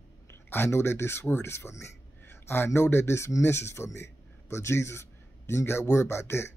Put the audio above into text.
I know that this word is for me. I know that this message is for me. But Jesus, you ain't got to worry about that.